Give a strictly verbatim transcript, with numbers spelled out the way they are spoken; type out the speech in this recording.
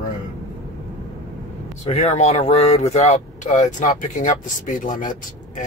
Road. So here I'm on a road without, uh, it's not picking up the speed limit.